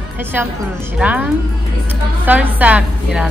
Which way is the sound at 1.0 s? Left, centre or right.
Centre.